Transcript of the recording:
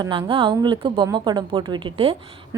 சொன்னாங்க. அவங்களுக்கு பொம்மை படம் போட்டு விட்டுட்டு.